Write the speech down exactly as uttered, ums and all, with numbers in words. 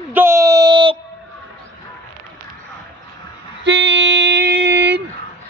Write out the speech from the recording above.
दो, तीन।